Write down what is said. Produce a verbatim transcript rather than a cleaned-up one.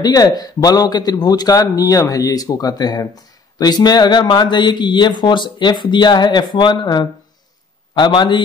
ठीक है, बलों के त्रिभुज का नियम है ये, इसको कहते हैं। तो इसमें अगर मान जाइए कि ये फोर्स F दिया है, F one, मान जाइए।